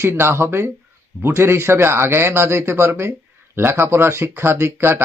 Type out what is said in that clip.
না হবে, বুটের হিসাবে আগায় না যাইতে পারবে, লেখাপড়া, শিক্ষা দীক্ষা,